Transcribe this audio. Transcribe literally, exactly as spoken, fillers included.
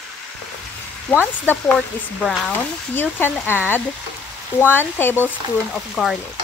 Once the pork is brown, you can add one tablespoon of garlic.